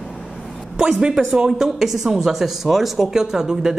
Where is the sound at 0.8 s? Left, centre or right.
Centre.